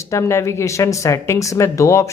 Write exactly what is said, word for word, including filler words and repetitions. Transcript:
System navigation settings में दो option.